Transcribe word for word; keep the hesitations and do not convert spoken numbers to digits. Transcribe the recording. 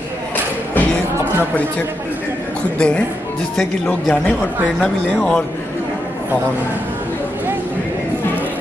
ये अपना परिचय खुद दें, जिससे कि लोग जानें और प्रेरणा भी लें और और।